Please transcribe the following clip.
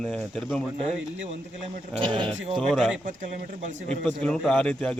ತೆರಬೆಮುಲ್ಟೆ, ಇಲ್ಲಿ 1 ಕಿಲೋಮೀಟರ್ ತೋರ. 20 ಕಿಲೋಮೀಟರ್ ಬಳಸಿ. 20 ಕಿಲೋಮೀಟರ್ ಆ ರೀತಿ.